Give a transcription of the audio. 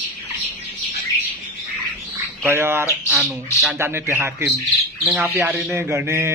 Kaya anu kancane De Hakim ning aviarine nggone.